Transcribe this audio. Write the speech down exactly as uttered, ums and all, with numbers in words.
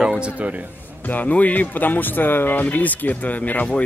Аудитории. Да, ну и потому что английский — это мировой.